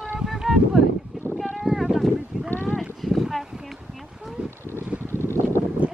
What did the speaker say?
Bareback, but if you look at her, I'm not gonna do that. I have pants on.